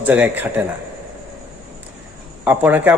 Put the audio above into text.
জায়গায় খাটে না। আপনাকে।